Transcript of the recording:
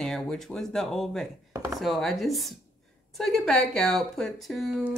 There, which was the Old Bay. So I just took it back out, put two.